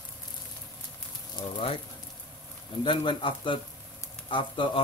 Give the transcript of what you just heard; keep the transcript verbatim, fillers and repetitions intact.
All right, and then when after after.